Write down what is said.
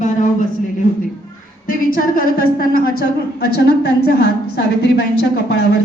राव बसलेले होते. ते विचार करत असताना अचानक अचानक त्यांचा हात सावित्रीबाईंच्या कपाळावर.